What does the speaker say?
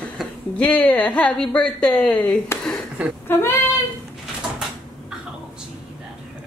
Yeah, happy birthday. Come in. Ouchie, that hurts.